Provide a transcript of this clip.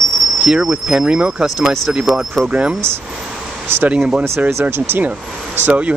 Here with Panrimo Customized Study Abroad Programs, studying in Buenos Aires, Argentina. So you